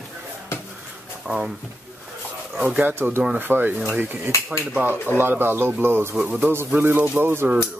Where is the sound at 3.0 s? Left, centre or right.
Right.